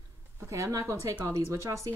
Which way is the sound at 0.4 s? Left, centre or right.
Right.